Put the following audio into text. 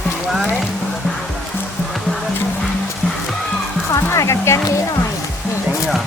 ขอถ่ายกับแก๊งนี้หน่อย อย่างนี้เหรอ?